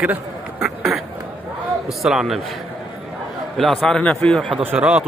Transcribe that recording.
كده. بالصلاة على النبي. الأسعار هنا في حداشرات.